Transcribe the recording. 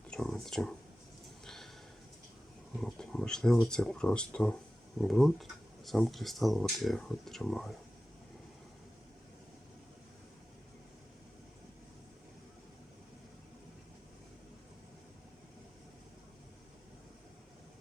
Мікрометрів. От, можливо, це просто бруд, сам кристал, от я його тримаю.